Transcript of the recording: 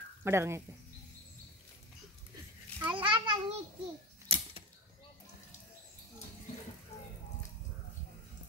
ഇവിടെ ഇറങ്ങിക്ക്.